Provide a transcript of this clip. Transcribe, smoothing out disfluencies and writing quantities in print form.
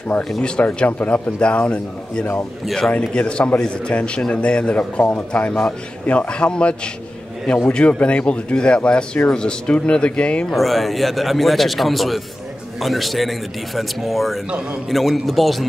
Mark and you start jumping up and down and, you know, trying to get somebody's attention, and they ended up calling a timeout. You know, how much, you know, would you have been able to do that last year as a student of the game? Or, right, yeah. I mean, that just comes with understanding the defense more, and, you know, when the ball's in